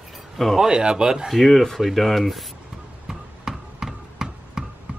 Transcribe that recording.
Oh yeah, bud. Beautifully done.